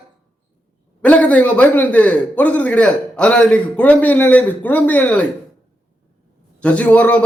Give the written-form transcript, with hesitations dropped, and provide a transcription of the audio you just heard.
விளக்கத்தை இவங்க பைபிள் இருந்து கொடுக்கறது கிடையாது. அதனால இன்னைக்கு குழம்பிய நிலை, குழம்பிய நிலை. சர்ச்சுக்கு ஓடுறோம்.